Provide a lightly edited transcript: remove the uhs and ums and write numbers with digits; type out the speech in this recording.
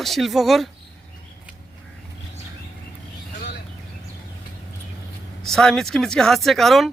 শিলপুকুর। সাই মিচকি মিচকি হাসছে, কারণ।